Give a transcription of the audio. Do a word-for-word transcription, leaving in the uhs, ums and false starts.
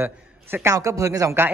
Sẽ cao cấp hơn cái dòng ca.